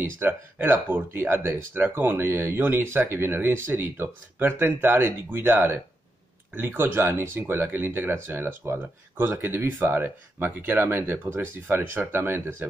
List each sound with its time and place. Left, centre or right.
0.0 s speech: right